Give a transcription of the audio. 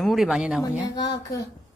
괴물이 많이 나오냐? 내가 그.